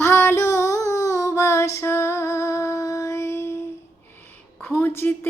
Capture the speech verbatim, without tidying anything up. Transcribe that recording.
ভালোবাসায় খুঁজতে।